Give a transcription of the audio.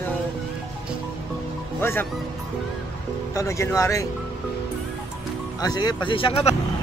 Oh, sa ito no January. Ah, sige, pasensya ka ba?